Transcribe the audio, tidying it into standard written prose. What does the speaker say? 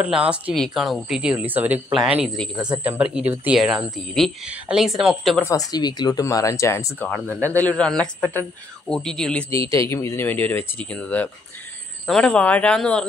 Last വീക്കാണ് OTT release അവർ plan ചെയ്തിരിക്കുന്നത്, September 27-ാം തീയതി. അല്ലെങ്കിൽ cinema October first വീക്കിലോട്ട് മാറാൻ ചാൻസ് കാണുന്നുണ്ട്. എന്തായാലും ഒരു unexpected OTT release date ആയിരിക്കും ഇതിനു വേണ്ടി അവർ വെച്ചിരിക്കുന്നത്. നമ്മുടെ വാഴ എന്ന് പറഞ്ഞ.